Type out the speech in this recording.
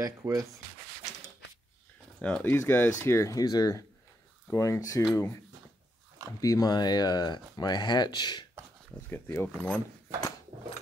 Deck with. Now these guys here, these are going to be my hatch. Let's get the open one.